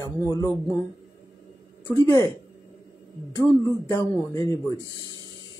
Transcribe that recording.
Ìdààmú ọlọ́gbọ́n. Torí bẹ́ẹ̀, don't look down on anybody.